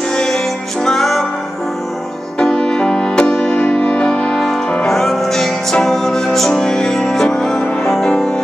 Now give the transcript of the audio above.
Change my world. Nothing's gonna change my world.